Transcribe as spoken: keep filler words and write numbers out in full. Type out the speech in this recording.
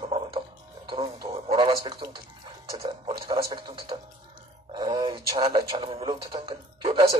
ነው የማመጣው። እንትኑን moral aspect ኡን ትተን፣ political aspect ኡን ትተን፣ ይቻላል አይቻልም የሚለውን ትተን ግን pure።